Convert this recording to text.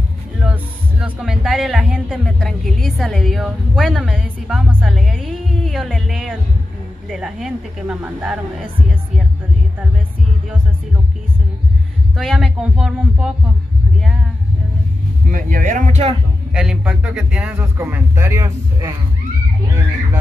Los comentarios de la gente me tranquiliza, le digo. Bueno, me dice, vamos a leer. Y yo le leo de la gente que me mandaron. Sí es cierto, le digo, tal vez sí, Dios así lo quiso. Entonces ya me conformo un poco, ya. Ya vieron mucho el impacto que tienen sus comentarios en